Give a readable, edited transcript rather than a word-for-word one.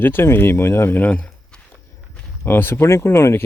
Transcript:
문제점이 뭐냐면은 스프링클러는 이렇게.